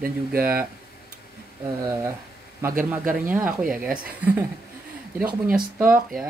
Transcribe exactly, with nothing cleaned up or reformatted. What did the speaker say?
Dan juga eh, mager-magernya aku ya guys. Jadi aku punya stok ya.